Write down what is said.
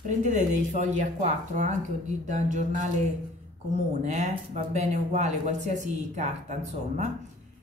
Prendete dei fogli A4 anche o da giornale comune, va bene uguale qualsiasi carta, insomma.